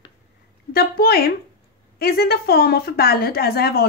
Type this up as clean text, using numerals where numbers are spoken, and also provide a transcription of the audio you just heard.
The poem is in the form of a ballad, as I have